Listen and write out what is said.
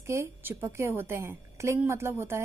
के चिपके होते हैं। क्लिंग मतलब होता है।